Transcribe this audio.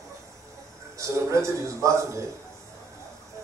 Celebrated his birthday.